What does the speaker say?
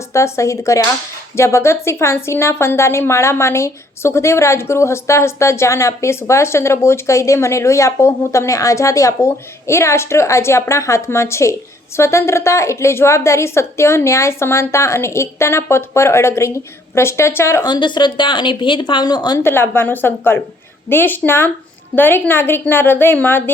હસતા શહીદ કર્યા. જ્યાં ભગતસિંહ ફાંસીના ફંદાને માળા માને, સુખદેવ, રાજગુરુ હસતા હસતા જાન આપે, સુભાષચંદ્ર બોઝ કહી દે, "મને લોહી આપો, હું તમને આઝાદી આપું." એ રાષ્ટ્ર આજે આપણા હાથમાં છે. સ્વતંત્રતા એટલે જવાબદારી, સત્ય, ન્યાય, સમાનતા અને એકતાના પથ પર અડગ રહી ભ્રષ્ટાચાર, અંધશ્રદ્ધા અને ભેદભાવનો અંત લાવવાનો સંકલ્પ. દેશના દરેક નાગરિકના હૃદયમાં.